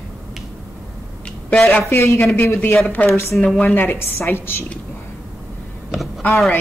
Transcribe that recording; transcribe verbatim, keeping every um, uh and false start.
But I feel you're gonna be with the other person, the one that excites you. All right.